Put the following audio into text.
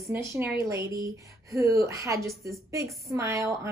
Missionary lady who had just this big smile on.